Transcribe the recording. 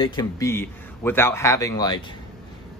It can be without having like